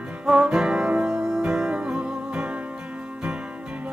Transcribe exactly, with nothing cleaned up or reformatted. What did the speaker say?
Hold.